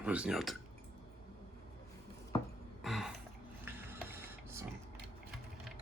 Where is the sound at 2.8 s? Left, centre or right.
Centre.